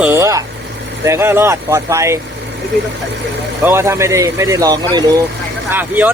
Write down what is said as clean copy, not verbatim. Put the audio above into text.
ลออะแต่ก็รอดปลอดภัย เพราะว่าถ้าไม่ได้ลองก็ไม่รู้ อ่ะพี่ยศ